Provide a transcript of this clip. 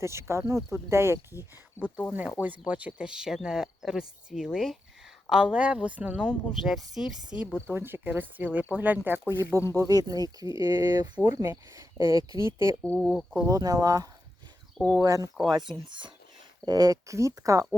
Ну, тут деякі бутони, ось бачите, ще не розцвіли. Але в основному вже всі-всі бутончики розцвіли. Погляньте, якої бомбовидної форми квіти у колонела Оуен Казінс. Квітка.